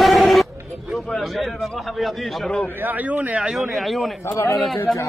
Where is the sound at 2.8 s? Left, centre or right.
Right.